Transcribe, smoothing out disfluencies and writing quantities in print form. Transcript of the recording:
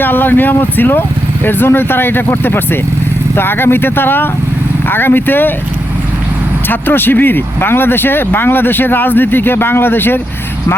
আল্লাহর নিয়ামত ছিল, এর জন্যই তারা এটা করতে পারছে। তো আগামীতে ছাত্র শিবির বাংলাদেশের রাজনীতিকে, বাংলাদেশের।